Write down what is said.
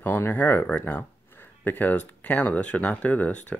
Pulling their hair out right now because Canada should not do this to